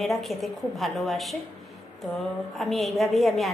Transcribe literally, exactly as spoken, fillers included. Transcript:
এরা খেতে খুব ভালোবাসে। তো আমি এইভাবেই আমি।